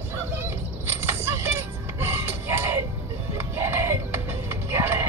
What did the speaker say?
Kill it! Kill it! Kill it!